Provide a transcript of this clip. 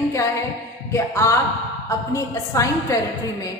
क्या है कि आप अपनी असाइन टेरिटरी में।